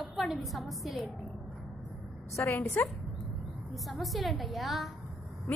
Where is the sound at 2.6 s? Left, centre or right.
Left.